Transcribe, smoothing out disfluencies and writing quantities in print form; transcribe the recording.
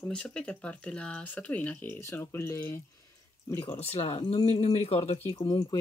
Come sapete, a parte la statuina, che sono quelle, mi ricordo se la, non mi ricordo chi comunque.